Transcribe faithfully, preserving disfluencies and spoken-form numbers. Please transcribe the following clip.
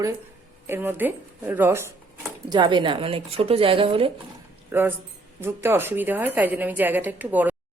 এর মধ্যে রস যাবে না, মানে ছোট জায়গা হলে রস ঢুকতে অসুবিধা হয়, তাই জন্য আমি জায়গাটা একটু বড়।